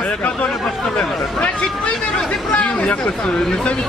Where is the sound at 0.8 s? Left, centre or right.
Centre.